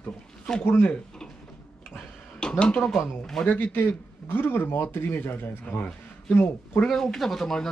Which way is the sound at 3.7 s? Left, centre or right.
Left.